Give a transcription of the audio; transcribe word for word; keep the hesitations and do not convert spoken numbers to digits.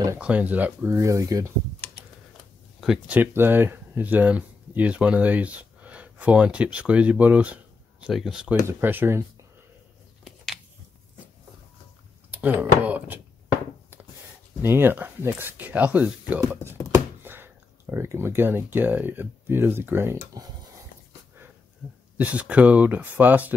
And it cleans it up really good. Quick tip though is um, use one of these fine tip squeezy bottles so you can squeeze the pressure in. Alright, now next colours, guys. I reckon we're going to go a bit of the green. This is called Fast.